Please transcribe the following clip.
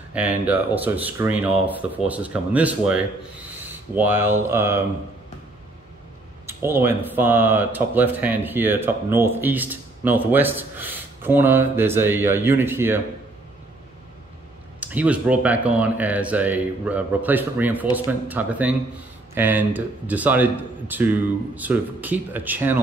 And also screen off the forces coming this way, while all the way in the far top left hand here, top northeast, northwest corner, there's a unit here. He was brought back on as a replacement reinforcement type of thing and decided to sort of keep a channel.